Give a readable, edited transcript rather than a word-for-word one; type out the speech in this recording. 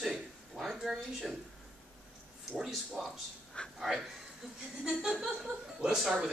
Wide variation. 40 squabs. All right. Let's start with